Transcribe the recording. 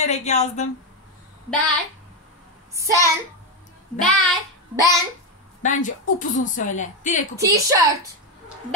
Yazdım. Ben. Sen. Ben. Ben. Bence upuzun söyle. Direkt upuzun. Tişört.